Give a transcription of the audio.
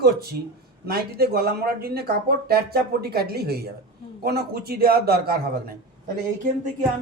করছি, নাইটিতে গলা মোড়ার জন্য কাপড় ট্যাটচা পটি কাটলেই হয়ে যাবে, কোনো কুচি দেওয়ার দরকার হবে না। তাহলে এইখান থেকে আমি।